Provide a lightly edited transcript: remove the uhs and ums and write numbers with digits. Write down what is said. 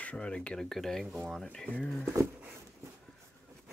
Try to get a good angle on it here.